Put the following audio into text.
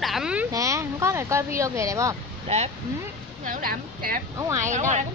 Đậm. Nè, không có mày coi video kìa đẹp không? Đẹp. Ừ. Nào đậm, đẹp. Ở ngoài đâu?